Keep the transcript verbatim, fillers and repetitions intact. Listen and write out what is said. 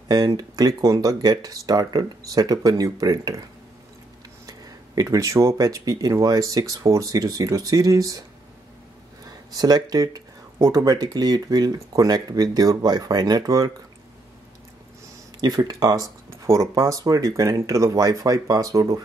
And click on the Get Started, set up a new printer. It will show up H P Envy six four zero zero series. Select it. Automatically it will connect with your Wi-Fi network. If it asks for a password, you can enter the Wi-Fi password of